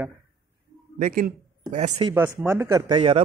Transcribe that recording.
लेकिन ऐसे ही बस मन करता है यार।